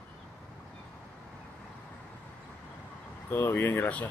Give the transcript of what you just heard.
Todo bien, gracias.